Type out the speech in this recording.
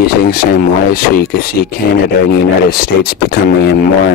Using same way, so you can see Canada and United States becoming more.